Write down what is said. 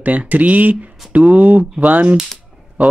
हैं। 3 2 1।